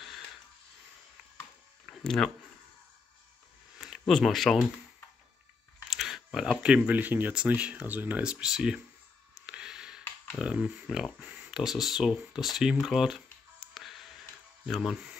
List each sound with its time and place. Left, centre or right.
1.9 s a sound: centre
3.7 s a sound: centre
4.0 s speech: centre
5.9 s speech: centre
9.3 s a sound: centre
10.3 s speech: centre
11.1 s speech: centre
11.5 s speech: centre
13.6 s music: centre
14.7 s speech: centre